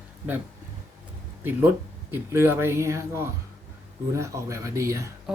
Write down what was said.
แบบ ติดรถติดเรือไปอย่างเงี้ยฮะก็ ดูนะออกแบบมาดีนะ